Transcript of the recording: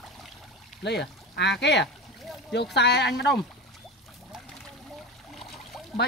លីអាគេយកខ្សែអញម្ដុំ។